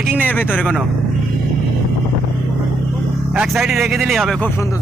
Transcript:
Parking নেই এর ভিতরে কোনো, এক সাইডে রেখে দিলেই হবে, খুব সুন্দর।